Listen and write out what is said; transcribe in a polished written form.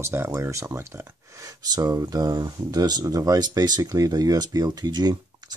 That way or something like that. So this device, basically the USB OTG.